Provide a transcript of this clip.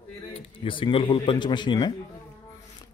ये single hole punch machine है।